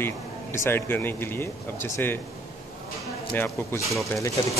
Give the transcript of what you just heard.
Decide करने के लिए। अब जैसे मैं आपको कुछ दिनों पहले का दिखा।